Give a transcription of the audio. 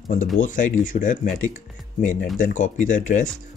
On the both side you should have Matic mainnet. Then copy the address.